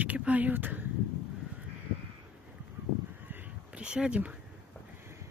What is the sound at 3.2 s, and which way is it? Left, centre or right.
Crow, right.